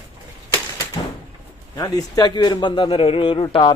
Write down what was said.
ഞാൻ ലിസ്റ്റാക്കി വരുമ്പോൾ എന്താ ഒരു.